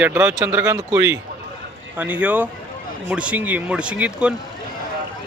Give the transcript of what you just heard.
यड्राव चंद्रकांत कोळी आणि ह्यो मुडशिंगी. मुडशिंगीत कोण?